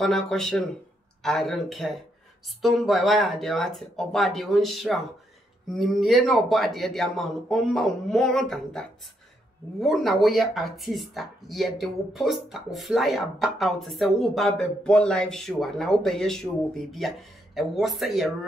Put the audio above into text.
Kɔ na kɔhye no. I don't care. Stonebwoy, wayɛ adeɛ wate. Ɔbɔ adeɛ ɔnhyira wo. Nimdeɛ na ɔbɔ adeɛ de ama wo no, ɔmma wo more than that. Wo na woyɛ artist a yɛde wo poster, wo flyer ba out sɛ woba abɛbɔ live show anaa wobɛyɛ show wɔ baabi a ɛwɔ sɛ yɛ.